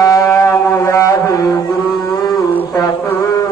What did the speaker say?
Waheguru.